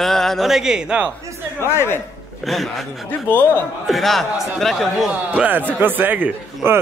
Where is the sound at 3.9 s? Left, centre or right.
Centre.